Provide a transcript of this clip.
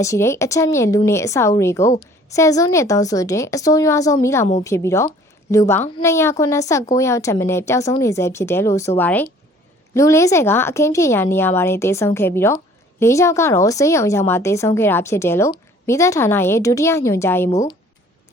ရှိတဲ့အထပ်မြင့်လူနေအဆောက်အအုံတွေကိုဆယ်စုနှစ်သုံးစုအတွင်းအဆိုးရွားဆုံးမီးလောင်မှုဖြစ်ပြီးတော့လူပေါင်း279ယောက်ထက်မနည်းပျောက်ဆုံးနေဆဲဖြစ်တယ်လို့ဆိုပါတယ်။လူ40ကအခင်းဖြစ်ရာနေရာမှာတင်သေဆုံးခဲ့ပြီးတော့၄ယောက်ကတော့ဆေးရုံရောက်မှသေဆုံးခဲ့တာဖြစ်တယ်လို့မီးသတ်ဌာနရဲ့ဒုတိယညွှန်ကြားရေးမှူး။